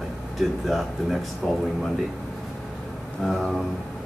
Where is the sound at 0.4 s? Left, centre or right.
Centre.